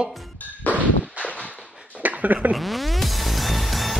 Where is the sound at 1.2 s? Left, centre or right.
Left.